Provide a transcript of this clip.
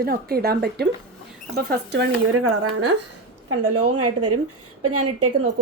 ഒക്കെ ഇടാൻ പറ്റും. അപ്പോൾ ഫസ്റ്റ് വൺ ഈ ഒരു കളറാണ്. കണ്ടോ, ലോങ് ആയിട്ട് വരും. അപ്പോൾ ഞാൻ ഇട്ടേക്ക് നോക്കൂ.